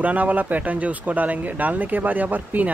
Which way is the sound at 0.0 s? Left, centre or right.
Right.